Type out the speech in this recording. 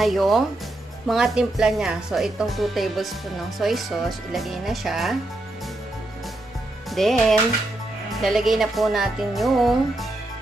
Yung mga timpla niya. So, itong 2 tablespoon ng soy sauce, ilagay na siya. Then, lalagay na po natin yung